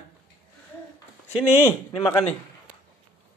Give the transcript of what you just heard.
Sini, ini makan nih.